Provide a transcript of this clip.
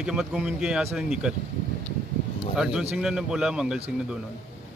कि मत घूम इनके यहाँ से निकल। अर्जुन सिंह ने बोला, मंगल सिंह ने, दोनों ने।